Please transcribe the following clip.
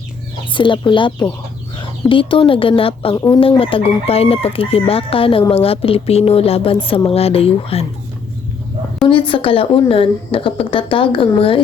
Si Lapu-Lapu. Dito naganap ang unang matagumpay na pakikibaka ng mga Pilipino laban sa mga dayuhan. Ngunit sa kalaunan, nakapagtatag ang mga